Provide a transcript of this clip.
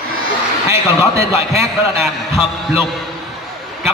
Hay còn có tên gọi khác đó là đàn thập lục.